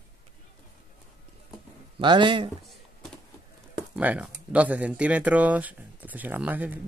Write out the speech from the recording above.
¿Vale? Bueno, 12 centímetros. Entonces serán más de